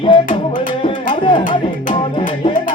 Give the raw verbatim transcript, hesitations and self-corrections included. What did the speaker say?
கூவுது. அப்படியே. அடி கோதையே.